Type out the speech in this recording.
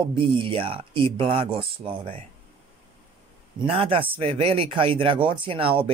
Obilja i blagoslove. Nadasve velika i dragocjena.